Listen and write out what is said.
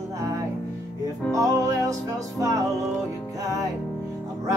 If all else fails, follow your guide. I'm